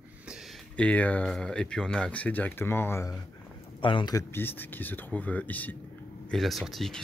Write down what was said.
Et puis on a accès directement à l'entrée de piste qui se trouve ici et la sortie qui